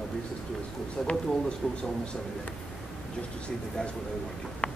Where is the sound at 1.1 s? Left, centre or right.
Centre.